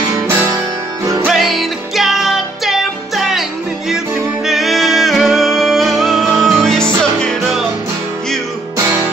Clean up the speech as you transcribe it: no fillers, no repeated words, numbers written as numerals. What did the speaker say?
There ain't a goddamn thing that you can do. You suck it up, you.